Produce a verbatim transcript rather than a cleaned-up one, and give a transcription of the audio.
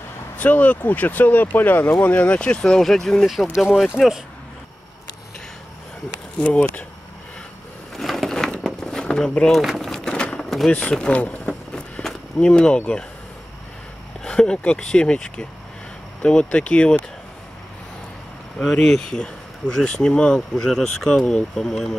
Целая куча, целая поляна. Вон я начистил, я уже один мешок домой отнес. Ну вот. Набрал, высыпал. Немного. Как семечки. Это вот такие вот орехи. Уже снимал, уже раскалывал, по-моему.